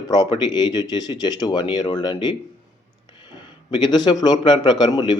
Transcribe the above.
Property age వచ్చేసి just 1 year old అండి. మీకు ఇంతసేపు ఫ్లోర్ ప్లాన్ ప్రకారం.